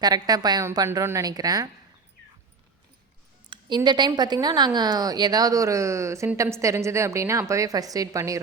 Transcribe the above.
கரெக்டாக பண்ணுறோன்னு நினைக்கிறேன். இந்த டைம் பார்த்திங்கன்னா நாங்கள் ஏதாவது ஒரு சிம்டம்ஸ் தெரிஞ்சது அப்படின்னா அப்போவே ஃபஸ்ட் எய்ட் பண்ணிடுறோம்.